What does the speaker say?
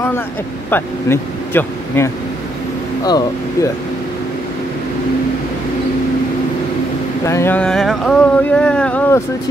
后呢，109年2月，2月27。